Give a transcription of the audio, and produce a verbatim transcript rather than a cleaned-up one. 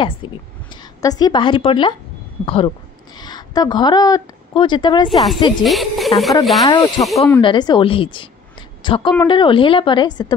ଆସିବି। ତ ସିଏ ବାହାରି ପଡ଼ିଲା ଘରକୁ। ତ ଘରକୁ ଯେତେବେଳେ ସେ ଆସିଛି, ତାଙ୍କର ଗାଁର ଛକ ମୁଣ୍ଡରେ ସେ ଓହ୍ଲେଇଛି। ଛକ ମୁଣ୍ଡରେ ଓହ୍ଲେଇଲା ପରେ ସେତେ।